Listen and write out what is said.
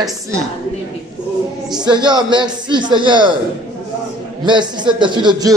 Merci. Seigneur, merci Seigneur. Merci Saint-Esprit de Dieu.